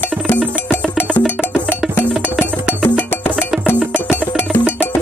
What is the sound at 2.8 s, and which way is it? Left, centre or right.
Music, left.